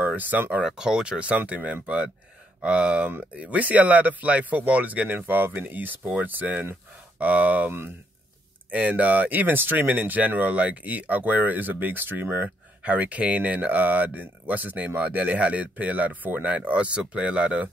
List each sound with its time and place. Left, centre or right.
0.0 s speech: right
0.7 s speech: centre; by 12.4 s right
12.8 s speech: right